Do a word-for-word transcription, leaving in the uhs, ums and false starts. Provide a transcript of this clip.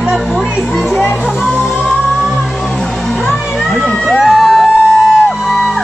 的福利时间，Come on！还有。